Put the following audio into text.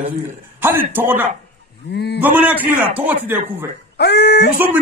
Hali tɔgɔda bamananya tile la, tɔgɔ ti da i kunfɛ. Muso min.